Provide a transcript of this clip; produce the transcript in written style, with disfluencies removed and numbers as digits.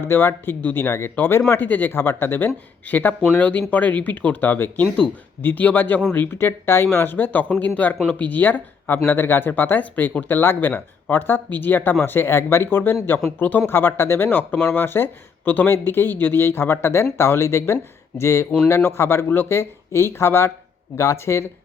দেওয়ার ঠিক দুদিন আগে। টবের মাটিতে যে খাবারটা দেবেন সেটা 15 দিন পরে রিপিট করতে হবে, কিন্তু দ্বিতীয়বার যখন রিপিটেড টাইম আসবে তখন কিন্তু আর কোনো পিজিআর আপনাদের গাছের পাতায় স্প্রে করতে লাগবে না। অর্থাৎ পিজিআরটা মাসে একবারই করবেন। যখন প্রথম খাবারটা দেবেন অক্টোবর মাসে প্রথমের দিকেই যদি এই খাবারটা দেন তাহলেই দেখবেন যে অন্যান্য খাবারগুলোকে এই খাবার গাছের